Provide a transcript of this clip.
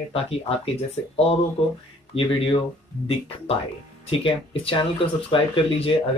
ताकि आपके जैसे औरों को ये वीडियो दिख पाए। ठीक है, इस चैनल को सब्सक्राइब कर लीजिए।